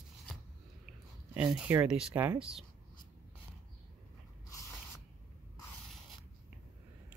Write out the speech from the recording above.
And here are these guys.